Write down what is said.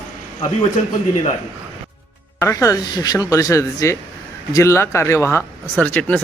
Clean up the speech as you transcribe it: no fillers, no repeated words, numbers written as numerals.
अभिवचन पण दिलेलं आहे. महाराष्ट्र राज्य शिक्षण परिषदेचे जिल्हा कार्यवाह सरचिटणीस.